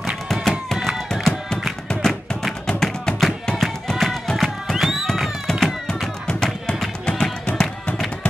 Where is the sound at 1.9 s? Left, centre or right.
Centre.